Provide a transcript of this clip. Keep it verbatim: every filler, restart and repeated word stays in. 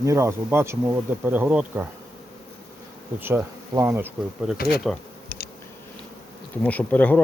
Ні разу. Бачимо, от де перегородка. Тут ще планочкою перекрито, тому що перегородка.